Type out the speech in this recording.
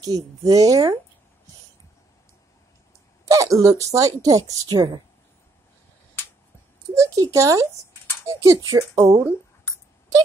There. That looks like Dexter. Look, you guys, you get your own.